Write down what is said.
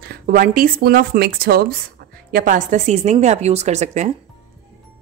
1 teaspoon of mixed herbs या pasta seasoning भी आप यूज़ कर सकते हैं।